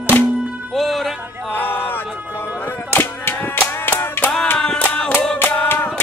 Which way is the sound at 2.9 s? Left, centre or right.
Left.